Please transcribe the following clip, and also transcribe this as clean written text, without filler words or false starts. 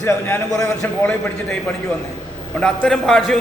ഞാനും കുറേ വർഷം കോളേജിൽ പഠിച്ചിട്ട് ഈ പണിക്ക് വന്നേ. അതുകൊണ്ട് അത്തരം ഭാഷ.